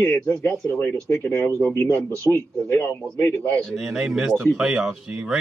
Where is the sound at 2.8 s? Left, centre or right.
Left.